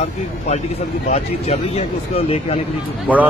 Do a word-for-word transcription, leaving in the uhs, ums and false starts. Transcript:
आपकी पार्टी के साथ कोई बातचीत चल रही है कि उसको लेके आने के लिए? बड़ा।